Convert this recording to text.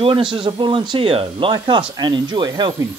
Join us as a volunteer like us and enjoy helping